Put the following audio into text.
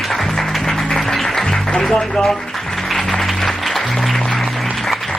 감사합니다.